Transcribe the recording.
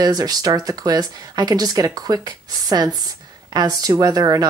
Or start the quiz, I can just get a quick sense as to whether or not